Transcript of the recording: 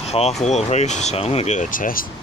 Half waterproof, so I'm going to give it a test.